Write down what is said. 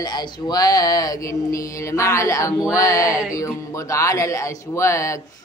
الأسواق، النيل مع الأمواج ينبض على الأسواق.